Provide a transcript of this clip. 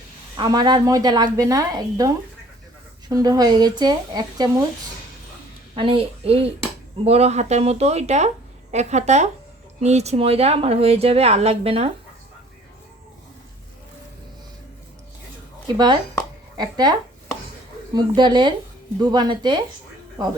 আমার আর ময়দা লাগবে না, একদম সুন্দর হয়ে গেছে। এক চামচ, মানে এই বড় হাতার মতো এটা এক হাতা নিয়েছি ময়দা, আমার হয়ে যাবে, আর লাগবে না। এবার একটা মুগ ডালের ডো বানাতে হবে।